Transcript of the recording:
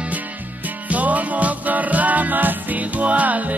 Somos dos ramas iguales.